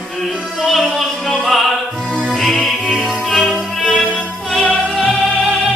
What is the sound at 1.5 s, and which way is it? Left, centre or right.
Opera, centre.